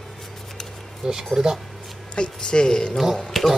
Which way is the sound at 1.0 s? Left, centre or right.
Right.